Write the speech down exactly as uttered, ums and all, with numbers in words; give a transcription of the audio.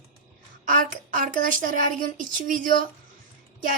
Ar- arkadaşlar her gün iki video.